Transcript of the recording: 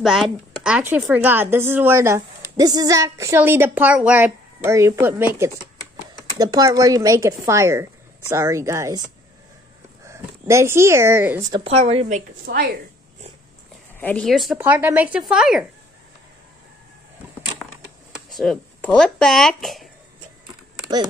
Bad. I actually forgot. This is actually the part where you put make it, the part where you make it fire. Sorry guys. Then here is the part where you make it fire. And here's the part that makes it fire. So pull it back. But